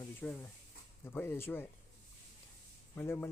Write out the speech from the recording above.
เดี๋ยวช่วยมาเดี๋ยวพ่อเอช่วย มาเร็วมา